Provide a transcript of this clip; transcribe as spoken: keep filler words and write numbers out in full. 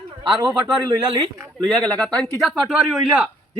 আর ও পাটোয়ারি লইলালি লইয়া গেলা। তাই কিজাত পাটোয়ারি হইলা।